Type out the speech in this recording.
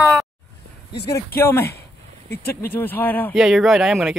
He's gonna kill me. He took me to his hideout. Yeah, you're right. I am gonna kill.